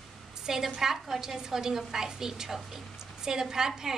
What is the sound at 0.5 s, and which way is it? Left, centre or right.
A woman's voice, centre.